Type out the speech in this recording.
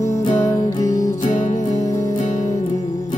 알기 전에는.